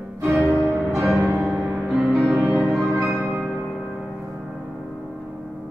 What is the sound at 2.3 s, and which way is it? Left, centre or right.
Music, centre.